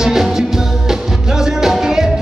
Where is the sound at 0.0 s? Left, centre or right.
Centre.